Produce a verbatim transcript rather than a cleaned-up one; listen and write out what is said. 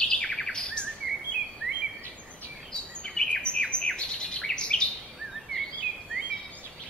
(no speech)